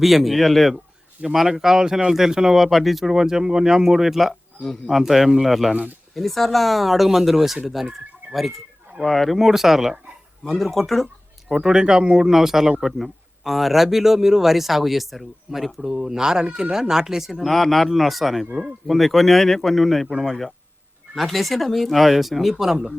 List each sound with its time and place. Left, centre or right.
0.0 s speech: centre
1.2 s speech: centre
2.6 s speech: centre
9.4 s speech: centre
10.4 s speech: centre
11.5 s speech: centre
15.8 s speech: centre